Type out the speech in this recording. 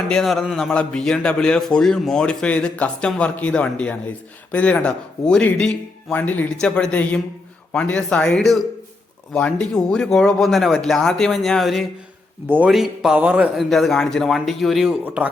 വണ്ടി എന്ന് പറയുന്നത് നമ്മളെ BMW full modify ചെയ്ത് കസ്റ്റം വർക്ക് ചെയ്ത വണ്ടിയാണ് ഗൈസ്. അപ്പോൾ ഇതിൽ കണ്ടോ, ഒരു ഇടി വണ്ടിയിൽ ഇടിച്ചപ്പോഴത്തേക്കും വണ്ടിയുടെ സൈഡ് വണ്ടിക്ക് ഒരു കുഴപ്പവും തന്നെ പറ്റില്ല. ആദ്യമേ ഞാൻ ഒരു ബോഡി പവർ അത് കാണിച്ചിരുന്നു. വണ്ടിക്ക് ഒരു